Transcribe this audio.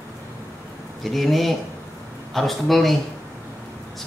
Jadi ini harus tebel nih.